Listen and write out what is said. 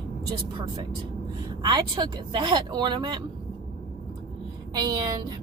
Just perfect. I took that ornament and